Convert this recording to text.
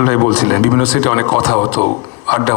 ভাই বলছিলেন, বিভিন্ন সেটে অনেক কথা হতো, আড্ডা।